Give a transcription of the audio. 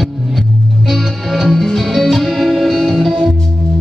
(no speech)